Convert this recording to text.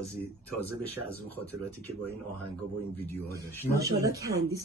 تازه بشه از اون خاطراتی که با این آهنگا و این ویدیوها داشتیم. ماشاءالله کندیس.